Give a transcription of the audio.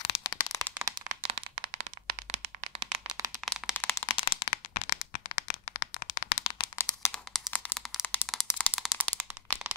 (no speech)